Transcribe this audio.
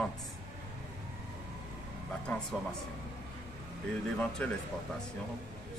La transformation et l'éventuelle exportation.